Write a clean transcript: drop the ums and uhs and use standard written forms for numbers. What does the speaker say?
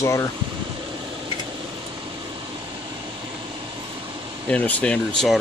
Solder and a standard solder.